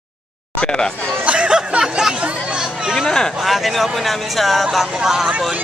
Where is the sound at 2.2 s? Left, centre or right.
Centre.